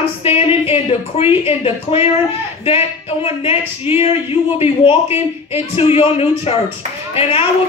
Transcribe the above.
I'm standing and decree and declaring that on next year you will be walking into your new church. And I will